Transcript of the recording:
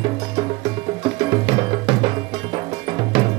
(no speech)